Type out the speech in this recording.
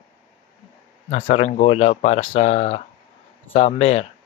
Ng saranggola para sa summer.